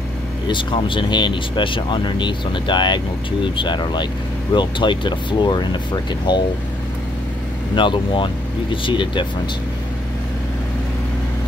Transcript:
This comes in handy, especially underneath on the diagonal tubes that are like real tight to the floor in the freaking hole. Another one. You can see the difference.